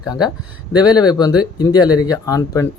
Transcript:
இருக்காங்க. இந்த வேலைவாய்ப்பு வந்து இந்தியாவில் இருக்க ஆண் பெண்.